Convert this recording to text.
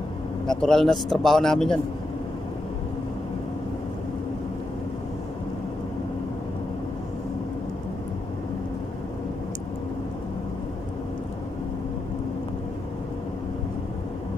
Natural na sa trabaho namin yan.